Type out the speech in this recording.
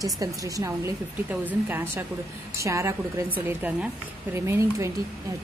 Consideration அவங்களே 50,000 கேஷாக ஷேராக கொடுக்குறேன்னு சொல்லியிருக்காங்க. ரிமைனிங் 20.